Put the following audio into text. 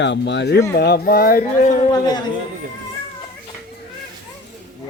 আমারে মামা রে।